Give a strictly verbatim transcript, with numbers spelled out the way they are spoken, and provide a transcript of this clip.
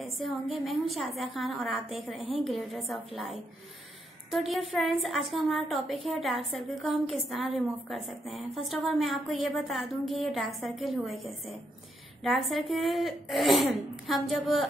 कैसे होंगे। मैं हूं शाज़िया खान और आप देख रहे हैं glitters of life. तो डियर फ्रेंड्स, आज का हमारा टॉपिक है डार्क सर्कल को हम किस तरह रिमूव कर सकते हैं। First of all मैं आपको ये बता दूं कि ये डार्क सर्कल हुए कैसे। डार्क सर्कल हम जब